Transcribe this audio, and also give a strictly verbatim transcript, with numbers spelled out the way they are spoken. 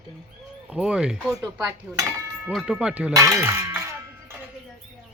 होय. फोटो पाठवला. फोटो पाठवला होय.